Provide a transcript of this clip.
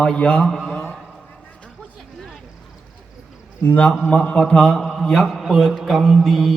ยะ นะมะปะทะยะเปิดกำดี